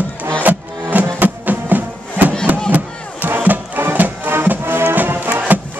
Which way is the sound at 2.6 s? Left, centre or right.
Right.